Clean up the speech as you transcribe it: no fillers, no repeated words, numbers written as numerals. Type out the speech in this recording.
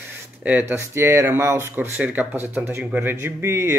Tastiera, mouse, Corsair K75 RGB.